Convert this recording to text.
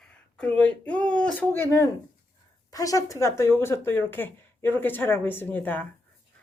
그리고 요 속에는 파샤트가 또 여기서 또 이렇게 자라고 있습니다.